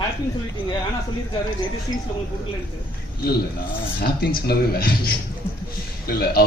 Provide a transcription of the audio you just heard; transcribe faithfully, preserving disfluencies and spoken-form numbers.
ஹாப்பின்னு சொல்லிட்டீங்க, ஆனா சொல்லியிருக்காரு நிறைய சீன்ஸ்ல உங்களுக்கு கொடுக்கலன்ட்டு. இல்லை இல்லை, நான் ஹாப்பின்னு சொன்னது வேற. இல்லை இல்லை.